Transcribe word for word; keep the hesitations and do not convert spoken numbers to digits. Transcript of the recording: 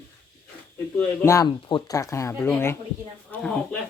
ไปเปื่อยบ่ น้ำผุดคักขนาดปะลุงเอ้ย เอาออกเลย